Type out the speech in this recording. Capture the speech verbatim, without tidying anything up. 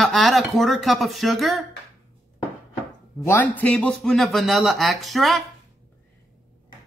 Now add a quarter cup of sugar, one tablespoon of vanilla extract,